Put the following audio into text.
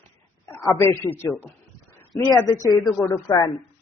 അപേക്ഷിച്ചു. നീ അത് ചെയ്തു കൊടുക്കാൻ.